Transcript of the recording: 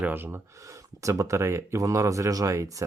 Заряджена. Це батарея, і вона розряджається.